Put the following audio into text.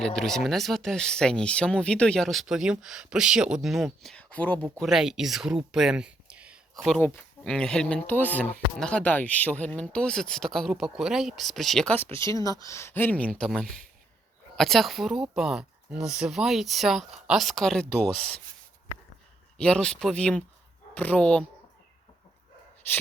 Друзі, мене звати Арсеній. В цьому відео я розповім про ще одну хворобу курей із групи хвороб гельмінтози. Нагадаю, що гельмінтози – це така група курей, яка спричинена гельмінтами. А ця хвороба називається аскаридоз. Я розповім про